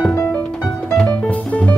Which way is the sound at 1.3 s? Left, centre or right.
Centre.